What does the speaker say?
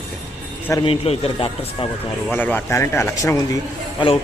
Sir, మీ ఇంట్లో ఇద్దరు doctors కాబోతున్నారు. వాళ్ళలో ఆ టాలెంట్, ఆ లక్షణం ఉంది. వాళ్ళ.